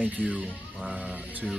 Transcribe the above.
Thank you to